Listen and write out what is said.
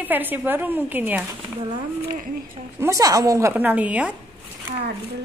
Versi baru mungkin ya. Udah lama nih. Masa kamu nggak pernah lihat? Ada.